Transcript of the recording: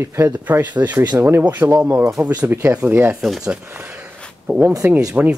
Paid the price for this recently. When you wash a lawnmower off, obviously be careful of the air filter. But one thing is, when you've